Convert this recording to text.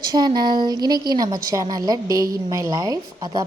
Channel. இன்றைக்கி நம்ம சேனலில் டே in my life, அதான்.